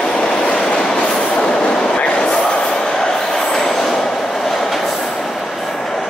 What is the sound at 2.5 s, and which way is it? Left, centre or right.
Vehicle, left.